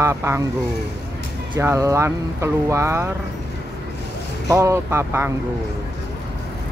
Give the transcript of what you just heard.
Papanggo, jalan keluar tol Papanggo.